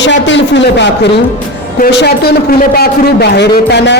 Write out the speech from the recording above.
कोशातील फुलपाखरू, कोशातून फुलपाखरू बाहेर येताना.